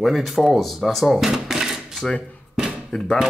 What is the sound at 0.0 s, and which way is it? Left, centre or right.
Speech, centre.